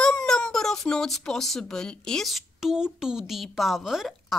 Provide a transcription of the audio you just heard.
number of nodes possible is 2 to the power